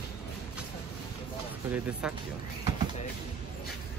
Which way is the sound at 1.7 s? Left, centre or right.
Centre.